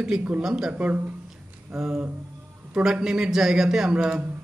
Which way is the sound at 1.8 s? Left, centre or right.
Centre.